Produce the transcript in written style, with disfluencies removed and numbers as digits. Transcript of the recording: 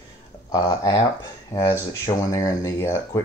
app, as it's showing there in the quick